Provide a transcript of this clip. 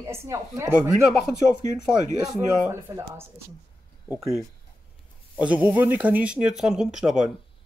Die essen ja auch mehr. Aber Hühner machen es ja auf jeden Fall. Die essen ja. Auf alle Fälle Aas essen. Okay. Also wo würden die Kaninchen jetzt dran rumknabbern?